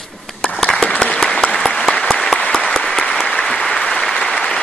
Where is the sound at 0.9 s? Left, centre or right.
Left.